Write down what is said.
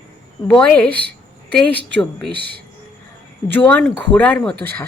বয়স 23-24, জোয়ান ঘোড়ার মতো।